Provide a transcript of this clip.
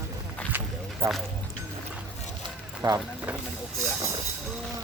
ครับ ครับ มันโอเคแล้ว